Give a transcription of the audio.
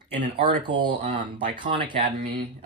In an article by Khan Academy,